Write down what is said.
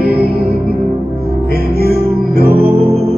Can you know?